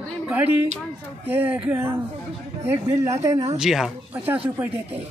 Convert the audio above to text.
गाड़ी एक बिल लाते हैं ना। जी हाँ। 50 रुपए देते हैं।